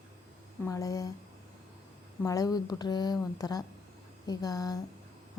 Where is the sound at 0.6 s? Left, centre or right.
Centre.